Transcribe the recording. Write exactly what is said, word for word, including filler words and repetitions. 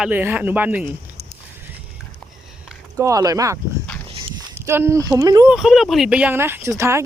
เลยนะฮะอนุบาลหนึ่ง ก็อร่อยมาก จนผมไม่รู้ว่าเขาเลิกผลิตไปยังนะสุดท้าย